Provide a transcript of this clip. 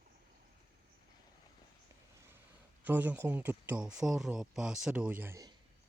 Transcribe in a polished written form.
เรายังคงจดจ่อเฝ้ารอปลาชะโดใหญ่